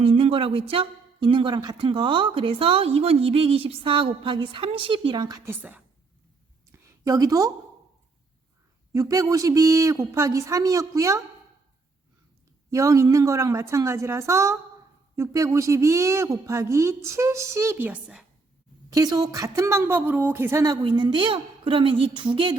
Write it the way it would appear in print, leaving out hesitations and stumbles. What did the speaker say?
있는 거라고 했죠? 있는 거랑 같은 거. 그래서 이건 224 곱하기 30이랑 같았어요. 여기도 651 곱하기 3이었고요. 0 있는 거랑 마찬가지라서 651 곱하기 70이었어요. 계속 같은 방법으로 계산하고 있는데요. 그러면 이 두 개도